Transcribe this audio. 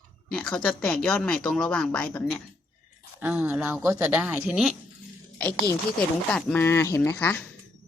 เนี่ยเขาจะแตกยอดใหม่ตรงระหว่างใบแบบเนี้ย เออเราก็จะได้ทีนี้ ไอ้กิ่งที่เสลุงตัดมาเห็นไหมคะ